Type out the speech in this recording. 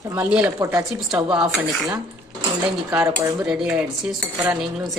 மல்லி இலை போட்டாச்சு. இப்போ ஸ்டவ் ஆஃப் பண்ணிக்கலாம். முள்ளங்கி காரக்குழம்பு ரெடி ஆகிடுச்சு. சூப்பராக நீங்களும்.